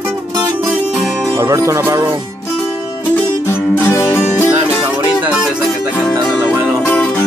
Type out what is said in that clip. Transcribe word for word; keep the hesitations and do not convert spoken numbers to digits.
Alberto Navarro. Una de mis favoritas es esa que está cantando el abuelo.